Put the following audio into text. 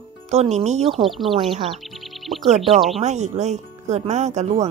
ต้นนี้มีอยู่หกหน่วยค่ะ บ่เกิดดอกออกมาอีกเลย เกิดมาก็ร่วง